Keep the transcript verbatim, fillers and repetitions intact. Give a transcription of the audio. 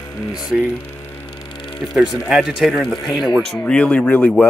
And you see, if there's an agitator in the paint, it works really, really well.